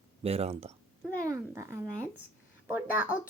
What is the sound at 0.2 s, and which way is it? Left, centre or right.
Speech, right.